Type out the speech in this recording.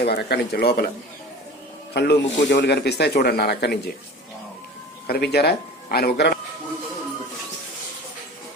వారు అక్కడి నుంచి లోపల కళ్ళు ముక్కు చెవులు కనిపిస్తాయి చూడండి. నాన్న అక్కడి నుంచి కనిపించారా? ఆయన ఉగ్ర.